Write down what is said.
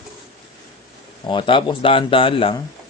O, tapos dahan-dahan lang.